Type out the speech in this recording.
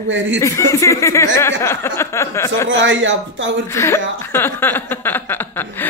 وليد شروها هي بطاولتها.